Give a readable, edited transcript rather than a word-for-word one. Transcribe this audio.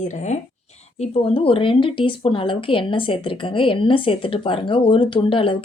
இப்போ வந்து ஒரு 2 டீஸ்பூன் அளவுக்கு எண்ணெய் சேர்த்துருக்கேங்க. எண்ணெய் சேர்த்துட்டு பாருங்கள், ஒரு துண்டு அளவுக்கு.